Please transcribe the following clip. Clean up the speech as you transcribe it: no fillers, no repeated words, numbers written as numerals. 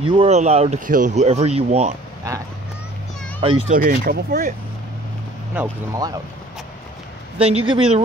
You are allowed to kill whoever you want. Are you still getting in trouble for it? No, because I'm allowed. Then you give me the